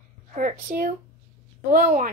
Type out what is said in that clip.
Hurts you? Blow on.